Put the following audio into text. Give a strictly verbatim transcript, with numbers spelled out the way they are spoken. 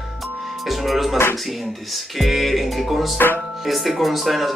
Es uno de los más exigentes. ¿Qué, ¿En qué consta? Este consta en hacer